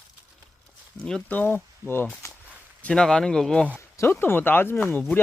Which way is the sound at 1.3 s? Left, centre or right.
Left.